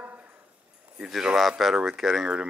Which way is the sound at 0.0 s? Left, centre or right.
Right.